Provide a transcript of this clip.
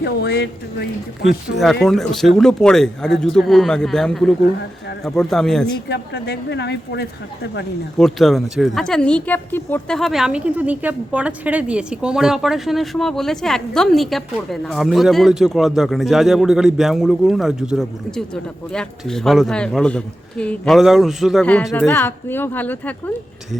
Wait ওই এখন সেগুলো পরে, আগে জুতো পরুন, আগে ব্যায়ামগুলো করুন, তারপর তো আমি আছি। নিকাপটা দেখবেন, আমি পরে থাকতে পারি না। পড়তে হবে না, ছেড়ে দিন। আচ্ছা, নি ক্যাপ কি পড়তে হবে? আমি কিন্তু নি ক্যাপ পরা ছেড়ে দিয়েছি। কোমরে অপারেশনের সময় বলেছে একদম নি ক্যাপ পরবে না। আপনি যা বলেছে করার দরকার নেই, যা যা বলে খালি ব্যায়ামগুলো করুন আর জুতোটা পরুন। জুতোটা পরি। আর ঠিক আছে, ভালো থাকুন, ভালো থাকুন, ঠিক ভালো থাকুন, সুস্থ থাকুন। সেটাই। হ্যাঁ দাদা, আপনিও ভালো থাকুন। ঠিক।